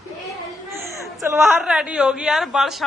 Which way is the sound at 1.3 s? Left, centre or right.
Centre.